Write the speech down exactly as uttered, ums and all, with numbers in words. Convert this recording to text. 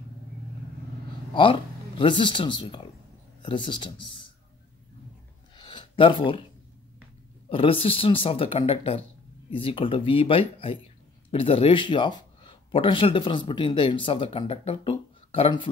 Or resistance we call it. Resistance. Therefore, resistance of the conductor is equal to V by I. It is the ratio of potential difference between the ends of the conductor to current flow.